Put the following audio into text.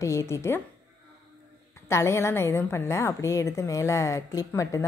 ஏற்றிட்டு தலையெல்லாம் நான் எதுவும் பண்ணல, அப்படியே எடுத்து மேலே கிளிப் மட்டும்தான்.